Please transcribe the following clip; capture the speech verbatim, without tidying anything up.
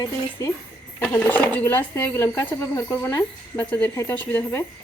কেটে নিচ্ছি। এখন যে সবজিগুলো আছে এগুলো আমি কাঁচা ব্যবহার করবো না, বাচ্চাদের খাইতে অসুবিধা হবে।